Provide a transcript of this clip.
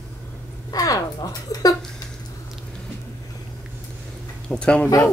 I don't know. Well, tell me about.